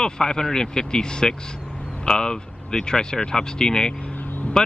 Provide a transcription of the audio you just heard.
556 of the Triceratops DNA, but